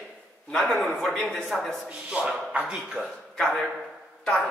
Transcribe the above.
Nu, nu, nu, vorbim de sabia spirituală. Adică? Care taie.